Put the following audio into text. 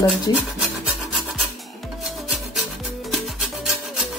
कलरची.